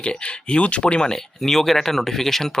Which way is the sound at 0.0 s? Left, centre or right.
Left.